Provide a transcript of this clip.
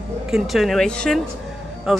Continuation of